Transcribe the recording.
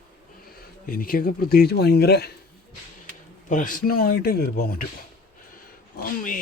എനിക്കൊക്കെ പ്രത്യേകിച്ച് ഭയങ്കര പ്രശ്നമായിട്ട് കയറി പോകാൻ പറ്റും. അമ്മേ.